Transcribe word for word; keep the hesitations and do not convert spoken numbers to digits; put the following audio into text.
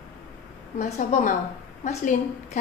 Mas apa mau? Mas Lin.